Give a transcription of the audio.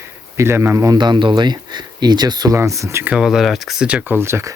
Bilemem, ondan dolayı iyice sulansın. Çünkü havalar artık sıcak olacak.